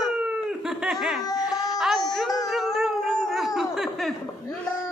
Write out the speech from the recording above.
Brum, brum, brum, brum, brum.